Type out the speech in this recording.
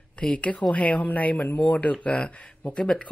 Thì cái khô heo hôm nay mình mua được một cái bịch.